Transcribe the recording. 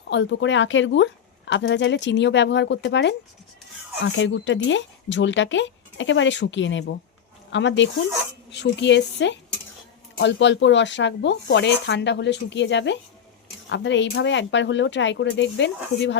অল্প করে আখের গুড়, আপনারা চাইলে চিনিও ব্যবহার করতে পারেন। আখের গুড়টা দিয়ে ঝোলটাকে একেবারে শুকিয়ে নেব। আমার দেখুন শুকিয়ে এসছে। অল্প অল্প রস রাখবো, পরে ঠান্ডা হলে শুকিয়ে যাবে। আপনারা এইভাবে একবার হলেও ট্রাই করে দেখবেন, খুবই ভালো।